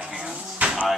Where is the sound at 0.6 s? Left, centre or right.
Right.